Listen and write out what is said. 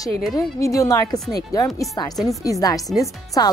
Şeyleri videonun arkasına ekliyorum. İsterseniz izlersiniz. Sağ.